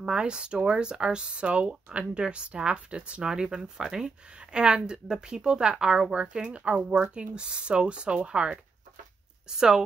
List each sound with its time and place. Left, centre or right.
0.0 s speech: centre